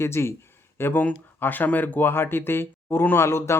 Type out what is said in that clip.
KG এবং আসামের গুয়াহাটিতে পুরনো আলুর দাম।